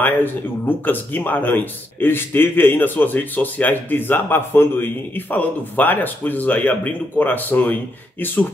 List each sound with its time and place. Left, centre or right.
0.0 s speech: left